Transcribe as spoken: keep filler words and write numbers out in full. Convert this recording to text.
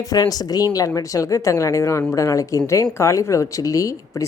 Friends, green land மெடிசனுக்கு தங்கள் அனைவரும் அன்புடன் அழைக்கின்றேன். காலிஃப்ளவர் சில்லி எப்படி.